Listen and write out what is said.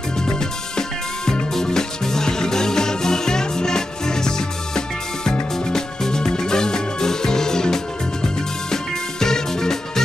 Let me find another love like this.